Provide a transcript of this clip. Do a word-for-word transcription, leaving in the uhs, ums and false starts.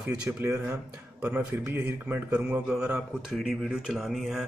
अच्छे प्लेयर हैं, पर मैं फिर भी यही रिकमेंड करूँगा कि अगर आपको three D video चलानी है।